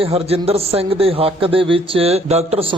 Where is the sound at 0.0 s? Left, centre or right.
Right.